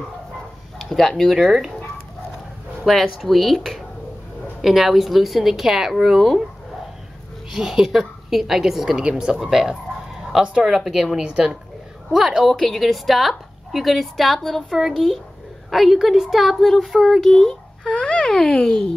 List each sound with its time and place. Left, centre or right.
0.8 s speech: centre
1.3 s a woman's voice: centre
2.8 s a woman's voice: centre
7.5 s a woman's voice: centre
12.4 s a woman's voice: centre
16.5 s a woman's voice: centre
17.9 s speech: left